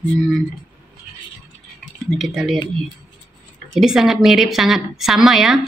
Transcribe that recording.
Nah, kita lihat nih. Jadi sangat mirip, sangat sama ya.